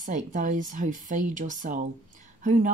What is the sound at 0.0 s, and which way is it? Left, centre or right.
Speech, right.